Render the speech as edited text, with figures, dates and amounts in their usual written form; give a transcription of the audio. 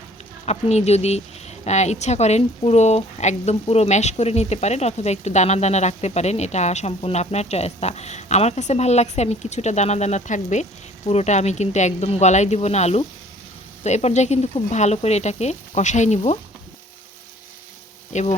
আপনি যদি ইচ্ছা করেন পুরো একদম পুরো ম্যাশ করে নিতে পারেন অথবা একটু দানা দানা রাখতে পারেন, এটা সম্পূর্ণ আপনার চয়েস। তা আমার কাছে ভালো লাগছে আমি কিছুটা দানা দানা থাকবে, পুরোটা আমি কিন্তু একদম গলায় দিব না আলু। তো এ পর্যায়ে কিন্তু খুব ভালো করে এটাকে কষাই নিব এবং